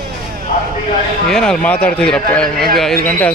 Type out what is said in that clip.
ಏನಾದ್ರು ಮಾತಾಡ್ತಿದ್ರಪ್ಪ, may be 5 ಗಂಟೆ.